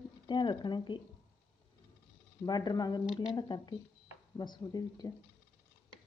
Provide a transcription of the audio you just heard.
دھیان رکھنا کہ بارڈر مگر موہرلیاں دا کر کے بس اوہدے وچ۔